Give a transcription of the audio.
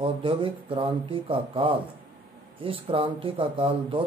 औद्योगिक क्रांति का काल। इस क्रांति का काल दो।